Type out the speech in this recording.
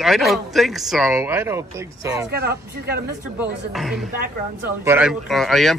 I don't think so. I don't think so. She's got a Mr. Bose in the background. So, but I am.